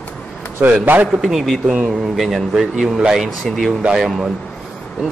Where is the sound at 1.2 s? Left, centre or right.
Centre.